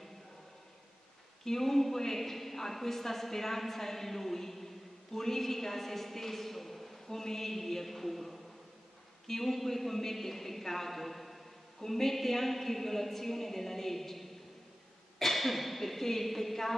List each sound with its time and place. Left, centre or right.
1.4 s a woman's voice: centre